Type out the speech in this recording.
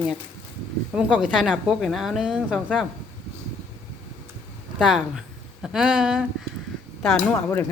เอามุมกล้องอีกถ่ายหน้าปกเลยนะ เอา หนึ่ง สอง สาม ตา ตานัวบ่ได้